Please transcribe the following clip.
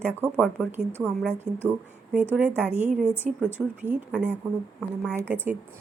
দেখো পরপর কিন্তু আমরা কিন্তু ভেতরে দাঁড়িয়েই রয়েছি, প্রচুর ভিড়, মানে এখনও মানে মায়ের কাছে।